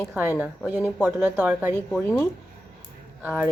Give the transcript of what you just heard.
খায় না, ওই জন্য পটলের তরকারি করিনি। আর।